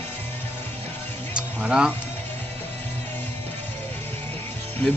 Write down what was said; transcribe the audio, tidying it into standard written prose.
Voilà. Mais